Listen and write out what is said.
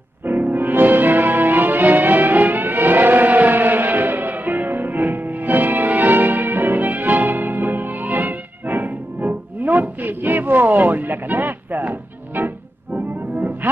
No te llevo la canasta.